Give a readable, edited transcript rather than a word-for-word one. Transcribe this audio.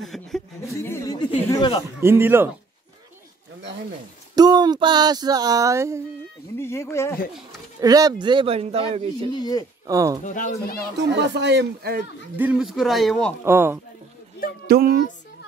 हिन्दी लो। तुम पास आए। हिन्दी ये को है? ऱ्याप जे भयो नि तपाईँको इच्छा। हिन्दी ये। तुम पास आए, दिल मुस्कुराए वो। तुम।